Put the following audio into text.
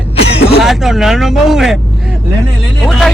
આ તો નાનો બહુ હે. લેને લેને.